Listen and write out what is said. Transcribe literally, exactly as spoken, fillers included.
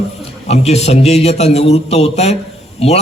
आमचे संजयजी आता निवृत्त होत आहेत. मुळात.